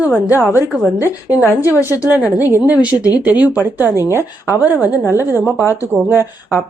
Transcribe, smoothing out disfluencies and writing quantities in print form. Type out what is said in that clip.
வந்து அவருக்கு வந்து இந்த 5 வருஷத்துல நடந்த எந்த விஷயத்தையும் தெளிவுபடுத்தாதீங்க, அவரை வந்து நல்ல விதமா பாத்துக்கோங்க.